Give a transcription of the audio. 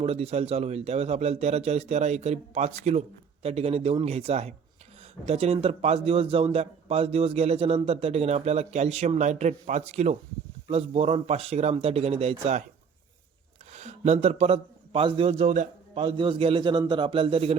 मुळं दिसायला चालू होईल. त्यावेळेस आपल्याला 13-40-13 एकरी 5 किलो त्या ठिकाणी देऊन घ्यायचं आहे. त्याच्यानंतर 5 दिवस जाऊन द्या. 5 दिवस गेल्याच्या नंतर त्या ठिकाणी आपल्याला calcium nitrate 5 kilo plus boron 500 ग्राम त्या ठिकाणी द्यायचं आहे. नंतर परत 5 दिवस जाऊ द्या. 5 दिवस गेल्याच्या नंतर आपल्याला त्या ठिकाणी.